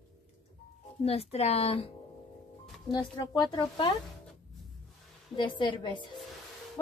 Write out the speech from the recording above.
Nuestro 4 pack de cervezas.